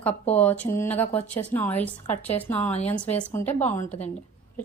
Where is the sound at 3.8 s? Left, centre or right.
Left.